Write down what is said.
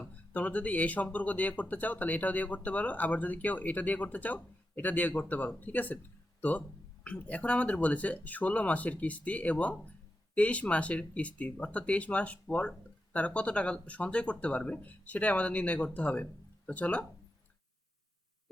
তোমরা যদি এই সম্পর্ক দিয়ে করতে চাও তাহলে এটাও দিয়ে করতে পারো, আবার যদি কেউ এটা দিয়ে করতে চাও এটা দিয়ে করতে পারো, ঠিক আছে। তো এখন আমাদের বলেছে 16 মাসের কিস্তি এবং 23 মাসের কিস্তি, অর্থাৎ 23 মাস পর তারা কত টাকা সঞ্চয় করতে পারবে সেটাই আমাদের নির্ণয় করতে হবে। তো চলো।